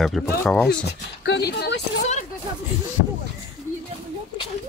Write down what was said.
Я припарковался. Как 8:40 должна быть.